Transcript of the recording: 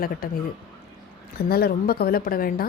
காலகட்டம் இது. அதனால் ரொம்ப கவலைப்பட வேண்டாம்.